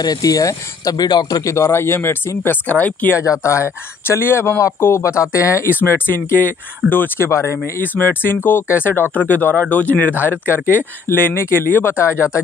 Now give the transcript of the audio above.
रहती है तब भी डॉक्टर के द्वारा ये मेडिसिन प्रेस्क्राइब किया जाता है। चलिए अब हम आपको बताते हैं इस मेडिसिन के डोज के बारे में। इस मेडिसिन को कैसे डॉक्टर के द्वारा डोज निर्धारित करके लेने के लिए बताया जाता है।